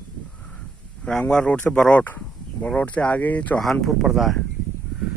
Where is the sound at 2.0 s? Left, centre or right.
Left.